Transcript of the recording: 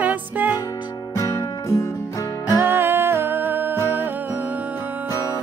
Respite. Oh.